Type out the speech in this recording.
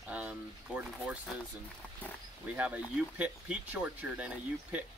Boarding horses, and we have a U-pick peach orchard and a U-pick